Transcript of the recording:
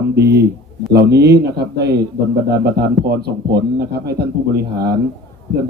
ดีเหล่านี้นะครับได้ดลบันดาลประทานพรส่งผลนะครับ ให้ท่านผู้บริหารเพื่อน